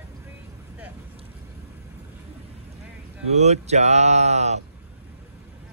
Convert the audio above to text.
Good job.